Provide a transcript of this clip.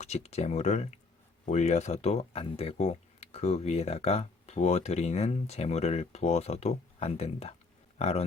곡식제물을 올려서도 안 되고 그 위에다가 부어드리는 제물을 부어서도 안 된다. 아론.